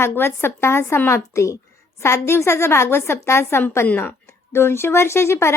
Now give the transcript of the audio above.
भागवत सप्ताह समाप्ती. 7 दिवसाचा भागवत सप्ताह संपन्न. 200 वर्षाची.